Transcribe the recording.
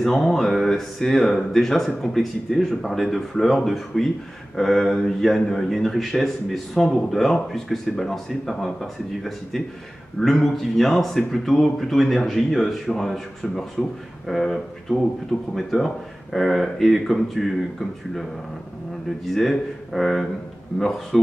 Ans, c'est déjà cette complexité. Je parlais de fleurs, de fruits. Il y a une richesse, mais sans lourdeur, puisque c'est balancé par cette vivacité. Le mot qui vient, c'est plutôt énergie sur ce Meursault, plutôt prometteur. Et comme tu le disais, Meursault.